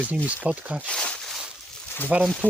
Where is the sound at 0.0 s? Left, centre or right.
Right.